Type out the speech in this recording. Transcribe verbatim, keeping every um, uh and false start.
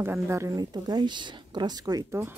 Maganda rin ito guys. Crush ko ito.